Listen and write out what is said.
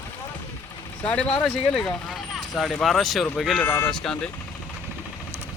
1250 गेले का? 1250 रुपये गेले दादाचे कांदे.